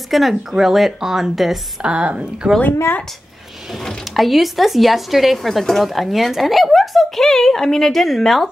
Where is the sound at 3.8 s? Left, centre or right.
Centre.